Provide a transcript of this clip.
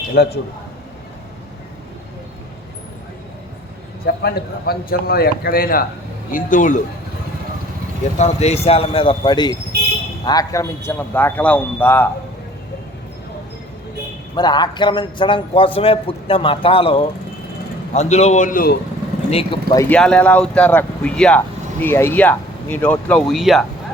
ఇలా చూడు, చెప్పండి, ప్రపంచంలో ఎక్కడైనా హిందువులు ఇతర దేశాల మీద పడి ఆక్రమించిన దాఖలా ఉందా? మరి ఆక్రమించడం కోసమే పుట్టిన మతాలు, అందులో వాళ్ళు నీకు భయ్యాలు ఎలా అవుతారా? కుయ్య నీ అయ్యా, నీ నోట్లో ఉయ్య.